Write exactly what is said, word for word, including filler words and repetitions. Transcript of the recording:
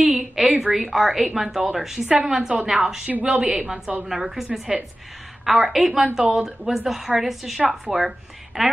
Avery, our eight month old, or she's seven months old now, she will be eight months old whenever Christmas hits. Our eight month old was the hardest to shop for, and I